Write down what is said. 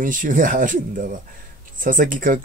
群衆があるんだわ。佐々木角。